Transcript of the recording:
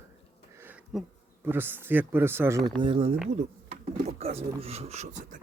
Ну, як пересаджувати, мабуть, не буду показувати, що це таке.